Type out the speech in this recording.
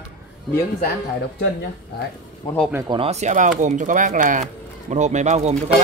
Miếng dán thải độc chân nhá. Đấy. Một hộp này của nó sẽ bao gồm cho các bác là một hộp này bao gồm cho các bác.